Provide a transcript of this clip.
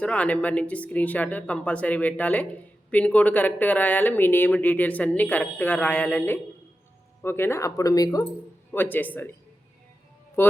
ఆ నెంబర్ నుంచి screen shot compulsory పెట్టాలి. పిన్ కోడ్ కరెక్ట్గా రాయాలి. మీ నేమ్ డీటెయిల్స్ అన్నీ కరెక్ట్గా రాయాలండి. ఓకేనా? అప్పుడు మీకు వచ్చేస్తుంది.